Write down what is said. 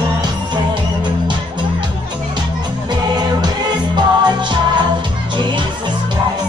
Mary's boy child, Jesus Christ.